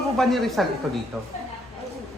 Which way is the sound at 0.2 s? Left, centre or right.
Centre.